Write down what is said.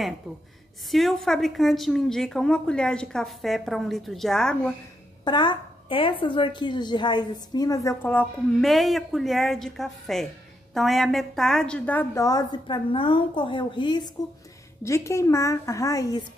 Exemplo, se o fabricante me indica uma colher de café para 1 litro de água, para essas orquídeas de raízes finas eu coloco meia colher de café. Então, é a metade da dose para não correr o risco de queimar a raiz.